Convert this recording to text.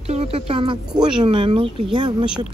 Вот это она кожаная, но я насчет